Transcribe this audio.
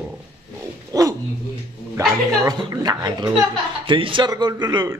Nang terus. Desar ngono lho.